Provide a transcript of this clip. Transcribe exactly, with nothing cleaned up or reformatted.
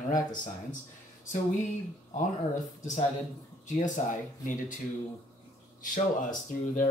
Counteract the science. So we, on Earth, decided G S I needed to show us through their